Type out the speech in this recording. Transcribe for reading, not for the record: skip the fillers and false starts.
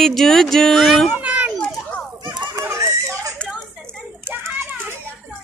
جوجو.